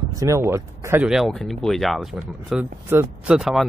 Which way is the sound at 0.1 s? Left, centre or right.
Centre.